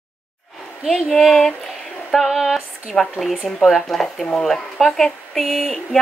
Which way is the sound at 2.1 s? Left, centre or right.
Centre.